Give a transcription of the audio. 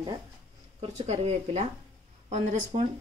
കുറച്ച് കറിവേപ്പില, 1.5 സ്പൂൺ.